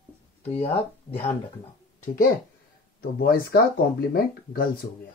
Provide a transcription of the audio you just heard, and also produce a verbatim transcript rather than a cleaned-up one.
तो ये आप ध्यान रखना, ठीक है। तो बॉयज का कॉम्प्लीमेंट गर्ल्स हो गया।